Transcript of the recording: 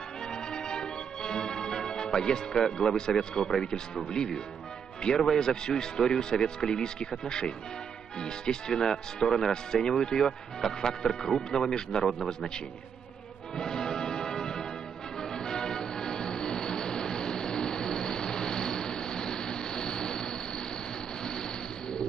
Поездка главы советского правительства в Ливию – первая за всю историю советско-ливийских отношений. И, естественно, стороны расценивают ее как фактор крупного международного значения.